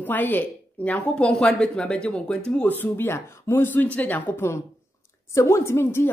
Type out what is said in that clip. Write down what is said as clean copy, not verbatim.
Nkwa yɛ Nyankopɔn nkwa no bɛtumi abɛgye mo nkwa, nti mowɔ su bi a, monsu nkyerɛ Nyankopɔn. Sɛ montumi ngye.